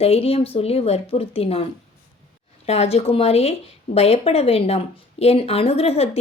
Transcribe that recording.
தைரியம் சொல்லி வற்புறுத்தினான். ராஜகுமாரியே, பயப்பட வேண்டாம். என் அனுகிரகத்தினால்.